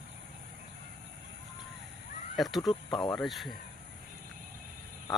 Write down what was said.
এতটুক পাওয়ার আসবে।